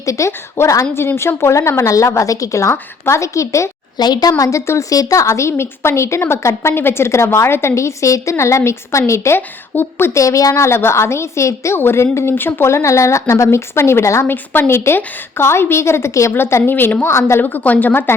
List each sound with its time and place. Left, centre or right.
0.0 s a woman's voice: left
3.9 s a woman's voice: left
4.3 s a woman's voice: left
4.9 s a woman's voice: left
9.7 s a woman's voice: left
10.2 s a woman's voice: left
14.3 s speech: left
17.4 s a woman's voice: left